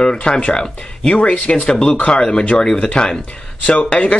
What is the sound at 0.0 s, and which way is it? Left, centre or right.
Speech, left.